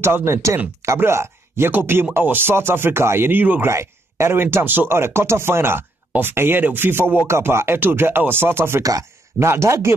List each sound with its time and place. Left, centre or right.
0.0 s speech: right
3.7 s speech: right
8.8 s speech: right